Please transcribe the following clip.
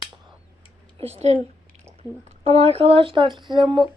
İşte ama arkadaşlar size.